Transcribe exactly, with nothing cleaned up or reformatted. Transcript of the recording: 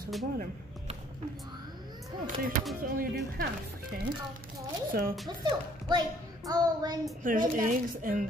To the bottom. Oh, so you're supposed to only do half, okay? Okay. So Let's do wait. Oh, when there's when eggs and.